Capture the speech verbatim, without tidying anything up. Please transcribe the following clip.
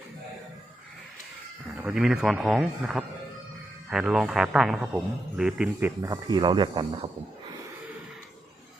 อ่าแล้วก็จะมีในส่วนของนะครับ แผ่นรองขาตั้งนะครับผมหรือตีนเป็ดนะครับที่เราเรียกกันนะครับผม